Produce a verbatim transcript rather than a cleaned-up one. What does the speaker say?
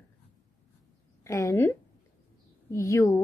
N U.